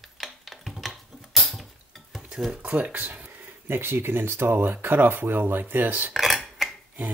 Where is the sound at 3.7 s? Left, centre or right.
Right.